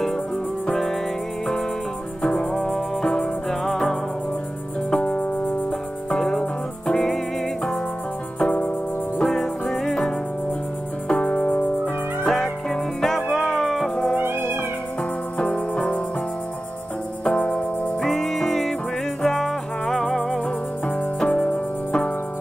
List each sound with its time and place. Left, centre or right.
0.7 s music: centre
2.2 s music: centre
4.9 s music: left
6.1 s music: centre
8.4 s music: left
9.2 s music: centre
11.1 s music: centre
11.3 s music: left
12.3 s music: centre
15.3 s music: left
17.2 s music: left
18.0 s music: centre
21.3 s music: left